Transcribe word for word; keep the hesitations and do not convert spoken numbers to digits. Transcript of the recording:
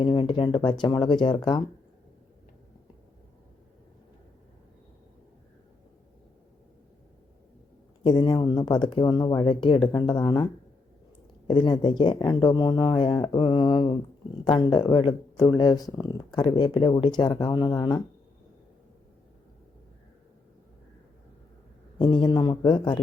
വേണ്ടി രണ്ട് പച്ചമുളക് ചേർക്കാം. ഇതിനെ ഒന്ന് പതുക്കെ ഒന്ന് വഴറ്റിയെടുക്കേണ്ടതാണ്. ഇതിനകത്തേക്ക് രണ്ടോ മൂന്നോ തണ്ട് വെളുത്തുള്ളി കറിവേപ്പില കൂടി ചേർക്കാവുന്നതാണ്. ഇനിയും നമുക്ക് കറി.